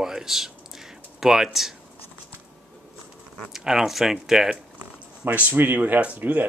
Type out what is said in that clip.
Was. But I don't think that my sweetie would have to do that.